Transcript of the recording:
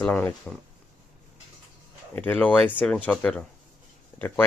আসসালামু আলাইকুম। এটা হলো Y7 17। এটা।